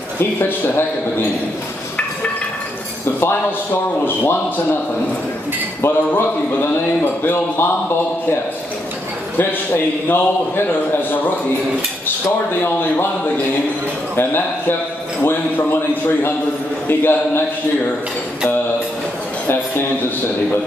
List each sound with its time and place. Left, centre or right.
0.2 s a man's voice: left
3.2 s a man's voice: left
5.8 s a man's voice: left
9.4 s a man's voice: left
15.2 s a man's voice: left